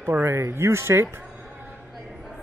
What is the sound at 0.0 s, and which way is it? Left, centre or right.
Speech, right.